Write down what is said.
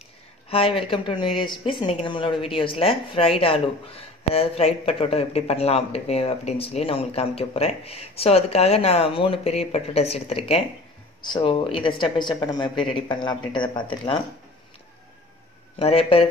Hi, welcome to new recipes. இன்றைக்கி நம்மளோட வீடியோஸில் ஃப்ரைட் ஆலு, அதாவது ஃப்ரைட் பட்டோட்டோ எப்படி பண்ணலாம் அப்படின்னு சொல்லி நான் உங்களுக்கு காமிக்க போகிறேன். ஸோ அதுக்காக நான் 3 பெரிய பட்டோட்டோஸ் எடுத்திருக்கேன். ஸோ இதை ஸ்டெப் பை ஸ்டெப்பாக நம்ம எப்படி ரெடி பண்ணலாம் அப்படின்றத பார்த்துக்கலாம். நிறைய பேர்